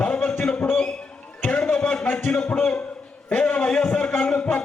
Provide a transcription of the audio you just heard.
బలపరిచినప్పుడు, కిరణ్తో పాటు నచ్చినప్పుడు, లేదా వైఎస్ఆర్ కాంగ్రెస్ పార్టీ.